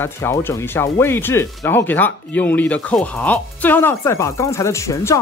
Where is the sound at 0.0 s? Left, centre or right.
Centre.